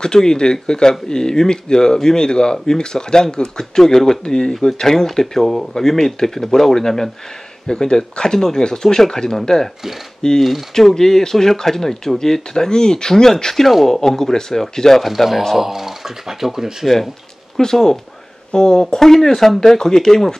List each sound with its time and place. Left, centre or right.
0.0 s speech: left
10.8 s speech: centre
15.0 s speech: centre
17.6 s speech: centre